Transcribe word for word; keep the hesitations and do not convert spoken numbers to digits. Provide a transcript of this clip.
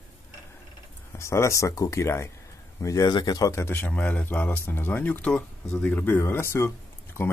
Aztán lesz, akkor király. Ugye ezeket hat hetesen már el lehet választani az anyjuktól, az addigra bőven leszül, és akkor.